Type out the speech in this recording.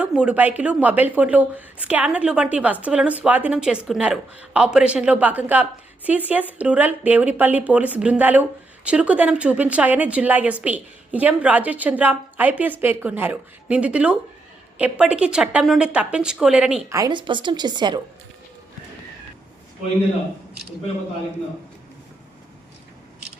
3 బైకులు, మొబైల్ ఫోన్లు, స్కానర్లు వంటి వస్తువులను స్వాధీనం చేసుకున్నారు. ఆపరేషన్లో భాగంగా CCS, rural, Devunipalli police బృందాలు చురుకుదనం చూపించాయని జిల్లా ఎస్పీ ఎం రాజేష్ చంద్ర ఐపీఎస్ పేర్కొన్నారు. నిందితులు ఎప్పటికీ చట్టం నుండి తప్పించుకోలేరని ఆయన స్పష్టం చేశారు. పోయిన నెల 31 తారీఖున.